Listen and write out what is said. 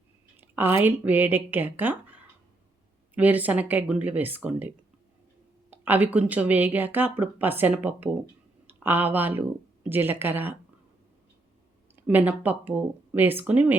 Oil వేడెక్కాక వేరుశనక్కాయ గుండ్లు వేసుకోండి. అవి కొంచెం వేగాక అప్పుడు పసెనపప్పు, ఆవాలు, జీలకర్ర, మినప్పప్పు వేసుకుని.